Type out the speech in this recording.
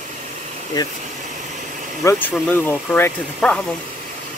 If roach removal corrected the problem.